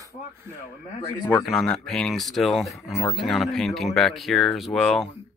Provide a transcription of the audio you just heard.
Working on that painting still. I'm working on a painting back here as well.